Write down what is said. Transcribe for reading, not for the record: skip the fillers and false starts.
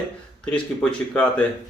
Трішки почекати.